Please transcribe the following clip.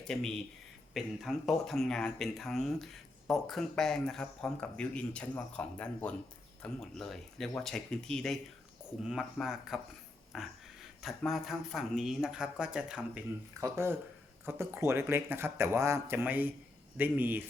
จะมีเป็นทั้งโต๊ะทำงานเป็นทั้งโต๊ะเครื่องแป้งนะครับ พร้อมกับ built-in ชั้นวางของด้านบนทั้งหมดเลย เรียกว่าใช้พื้นที่ได้คุ้มมากๆครับอ่ะถัดมาทางฝั่งนี้นะครับก็จะทำเป็นเคาน์เตอร์ครัวเล็กๆนะครับ แต่ว่าจะไม่ได้มี